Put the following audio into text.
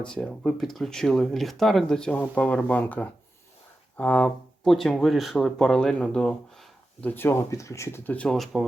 Ви підключили ліхтарик до цього павербанка, а потім вирішили паралельно до цього підключити до цього ж.